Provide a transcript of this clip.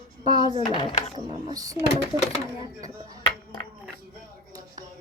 Bazıları takım ama şuna bakın, ayakkabı.